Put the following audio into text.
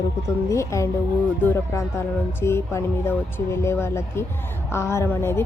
దొరుకుతుంది. అండ్ దూర ప్రాంతాల నుంచి పని మీద వచ్చి వెళ్ళే వాళ్ళకి ఆహారం అనేది.